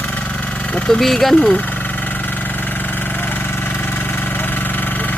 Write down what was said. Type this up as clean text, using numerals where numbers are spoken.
Natubigan ho.